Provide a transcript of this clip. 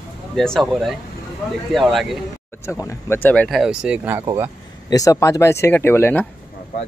जैसा हो रहा है देखते हैं। और आगे बच्चा कौन है, बच्चा बैठा है, उससे ग्राहक होगा। ये सब 5 बाय 6 का टेबल है ना?